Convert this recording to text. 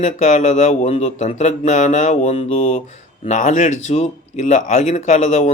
ಕಾಲದ ಒಂದು ತಂತ್ರಜ್ಞಾನ, ಒಂದು ನಾಲೆಡ್ಜು ಇಲ್ಲ ಆಗಿನ ಕಾಲದ.